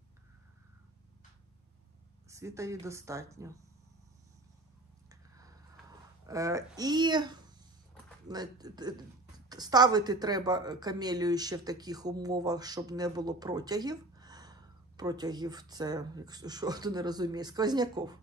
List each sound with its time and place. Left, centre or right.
2.2 s speech: centre
6.2 s speech: centre